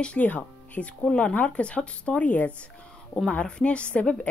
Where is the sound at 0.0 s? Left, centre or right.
Centre.